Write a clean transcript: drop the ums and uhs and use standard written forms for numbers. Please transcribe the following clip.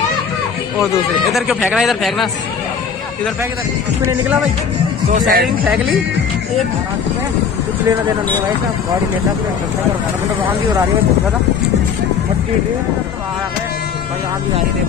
और दूसरे इधर क्यों फेंकना, इधर फेंकना, इधर फेंक, इधर कुछ नहीं निकला भाई। तो साइड फेंक ली, एक कुछ लेना देना नहीं है भाई साहब, गाड़ी लेता मतलब आंधी और आ रही है बहुत ज़्यादा, मट्टी बाहर आ गए भाई, आंधी आ रही है।